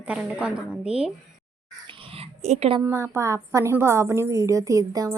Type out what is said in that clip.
కొంతమంది. ఇక్కడ మా పాపని బాబుని వీడియో తీద్దాం.